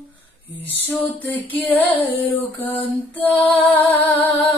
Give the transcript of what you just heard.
Y yo te quiero cantar.